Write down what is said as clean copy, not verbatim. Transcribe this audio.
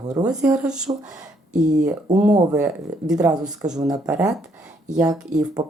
Розіграшу. І умови відразу скажу наперед, як і в